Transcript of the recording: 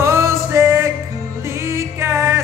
うして繰り返。